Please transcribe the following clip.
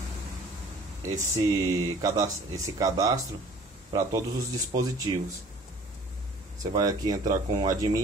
esse cadastro para todos os dispositivos. Você vai aqui entrar com o admin.